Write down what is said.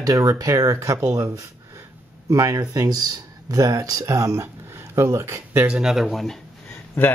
To repair a couple of minor things that, oh look, there's another one.